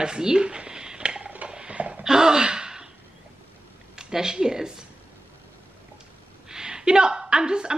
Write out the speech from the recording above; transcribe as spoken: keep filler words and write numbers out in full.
See? There she is. You know, I'm just, I'm